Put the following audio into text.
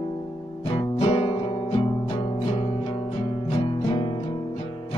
(no speech)